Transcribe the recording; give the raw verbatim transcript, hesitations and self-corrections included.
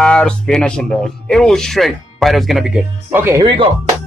of spinach in there. It will shrink, but it's gonna be good. Okay, here we go.